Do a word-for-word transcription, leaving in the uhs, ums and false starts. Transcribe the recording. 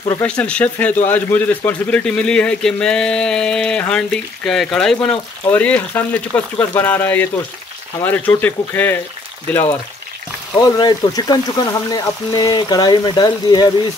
Professional chef है, तो आज मुझे रिस्पॉन्सिबिलिटी मिली है कि मैं हांडी कढ़ाई बनाऊँ और ये सामने चुपस चुपस बना रहा है। ये तो हमारे छोटे कुक है दिलावर। ऑल राइट, तो चिकन चुकन हमने अपने कढ़ाई में डाल दी है। अभी।